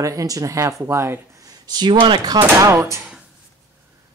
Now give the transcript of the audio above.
1.5 inches wide. So you want to cut out